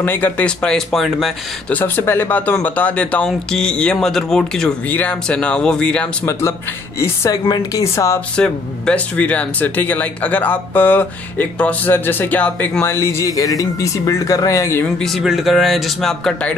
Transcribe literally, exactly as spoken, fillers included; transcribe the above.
नहीं करते इस प्राइस पॉइंट में। तो सबसे पहले बात तो मैं बता देता हूँ कि ये मदरबोर्ड की जो we rams है ना, वो we rams मतलब इस सेगमेंट के हिसाब से best we rams है, ठीक है। लाइक अगर आप एक प्रोसेसर, जैसे कि आप एक मान लीजिए एक editing PC build कर रहे हैं या gaming PC build कर रहे हैं जिसमें आपका टाइट